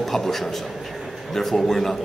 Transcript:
Publish ourselves. Therefore, we're not.